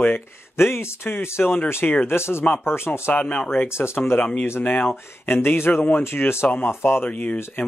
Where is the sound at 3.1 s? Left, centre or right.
Left.